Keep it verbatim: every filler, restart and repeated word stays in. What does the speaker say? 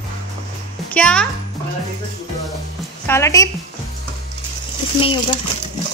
क्या काला टेप इसमें ही होगा।